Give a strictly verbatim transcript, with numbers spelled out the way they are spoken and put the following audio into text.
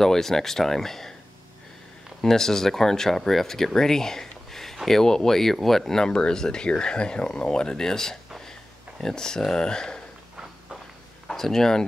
Always next time. And this is the corn chopper you have to get ready. Yeah, what what you, what number is it here? I don't know what it is. It's uh, it's a John.